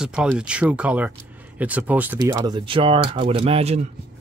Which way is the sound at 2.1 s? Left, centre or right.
Centre.